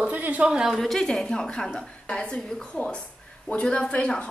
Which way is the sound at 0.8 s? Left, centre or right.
Centre.